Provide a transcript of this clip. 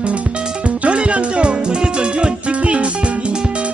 Cholila ntongo ndizo ndiyo ntikini.